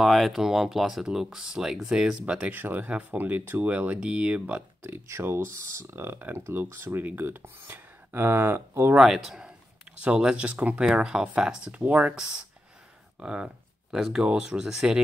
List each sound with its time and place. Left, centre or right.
0.0 s speech: centre
2.5 s speech: right
4.8 s speech: right
8.9 s speech: centre
10.0 s speech: centre
13.2 s speech: centre